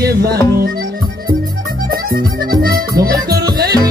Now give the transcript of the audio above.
Llevaron lo mejor de